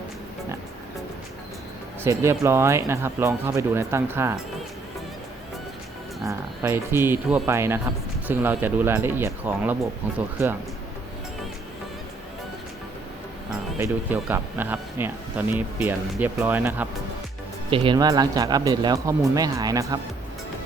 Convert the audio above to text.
นะ เสร็จเรียบร้อยนะครับ ลองเข้าไปดูในตั้งค่า ไปที่ทั่วไปนะครับ ซึ่งเราจะดูรายละเอียดของระบบของตัวเครื่อง ไปดูเกี่ยวกับนะครับ เนี่ย ตอนนี้เปลี่ยนเรียบร้อยนะครับ จะเห็นว่าหลังจากอัปเดตแล้วข้อมูลไม่หายนะครับ